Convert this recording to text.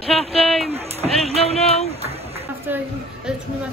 Half time, it is 0-0. Half time, it's 25.